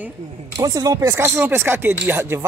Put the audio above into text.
Quando vocês vão pescar, vocês vão pescar aqui? De